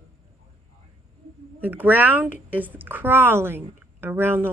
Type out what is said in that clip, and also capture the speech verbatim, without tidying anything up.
The ground is crawling around the